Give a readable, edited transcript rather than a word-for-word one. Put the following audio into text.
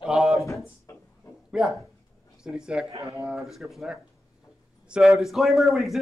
Yeah, CitySec description there. So disclaimer, we exist.